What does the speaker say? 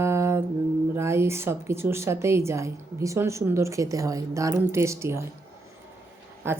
Rice সব কিছুর সাথেই যায়। ভীষণ সুন্দর খেতে হয়, দারুণ টেস্টি হয়।